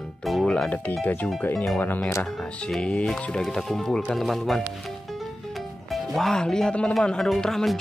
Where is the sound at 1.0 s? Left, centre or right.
Left.